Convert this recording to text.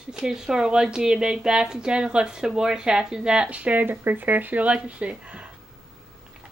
King Sora 1 Gaming back again with some more Captain Daxter, the Precursor Legacy.